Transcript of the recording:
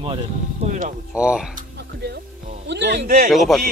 주말에는 토요일하고 아, 아, 그래요? 오늘 배고팠어.